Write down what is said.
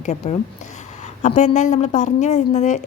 എപ്പോഴും. അപ്പോൾ എന്തായാലും നമ്മൾ പറഞ്ഞു വരുന്നത്